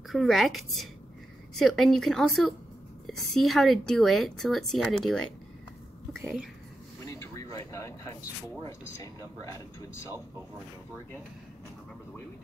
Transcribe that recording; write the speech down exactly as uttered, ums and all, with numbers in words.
Correct. So, and you can also see how to do it. So let's see how to do it. Okay. We need to rewrite nine times four as the same number added to itself over and over again. And remember, the way we